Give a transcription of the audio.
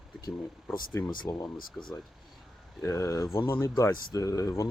Такими простими словами сказати. Воно не дасть, воно.